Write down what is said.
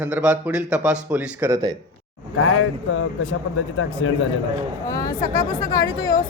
संदर्भात पुढील तपास पोलीस करत आहेत. काय कशा पद्धतीचा ॲक्सिडेंट झालेला आहे? सकाळपासून गाडी तो व्यवस्थित.